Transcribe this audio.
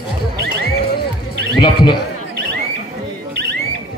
गुलाब फुलं.